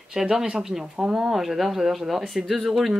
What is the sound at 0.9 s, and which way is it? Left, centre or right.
Speech, right.